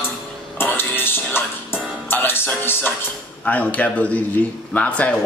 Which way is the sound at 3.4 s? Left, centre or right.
Centre.